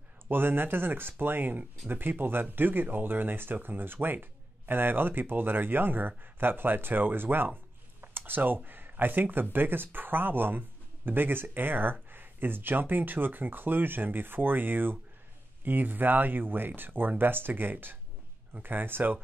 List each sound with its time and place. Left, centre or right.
0.3 s speech: right